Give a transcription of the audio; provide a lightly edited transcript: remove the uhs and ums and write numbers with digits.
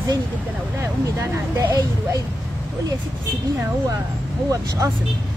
جدا، أقول لها يا أمي ده أنا ده قايل وقايل، تقول لي يا ستي سيبيها، هو مش قاصد.